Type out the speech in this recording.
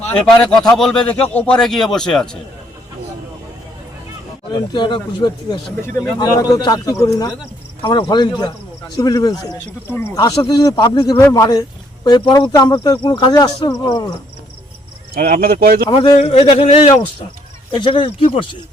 এপারে কথা বলবে দেখে ওপারে গিয়ে বসে আছে। ভলেন্টিয়াররা কুচবিহার থেকে আসছে, আমরা তো চাকরি করি না, আমরা ভলেন্টিয়ার সিভিল ডিফেন্সে। তার সাথে যদি পাবলিক এভাবে মারে, এই পরবর্তী আমরা তো কোনো কাজে আসতে পারবো না। আপনাদের কয়জন? আমাদের এই দেখেন এই অবস্থা, এই সেটা কি করছে?